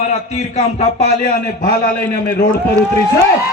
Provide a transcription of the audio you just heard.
તીર કામઠા પાલ્યા અને ભાલા લઈને અમે રોડ પર ઉતરીશું.